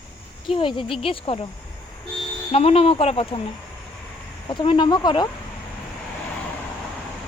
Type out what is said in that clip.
কি হয়েছে জিজ্ঞেস করো। নম নম করো প্রথমে, প্রথমে নম করো।